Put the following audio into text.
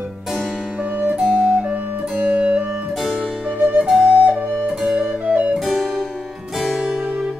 (no speech)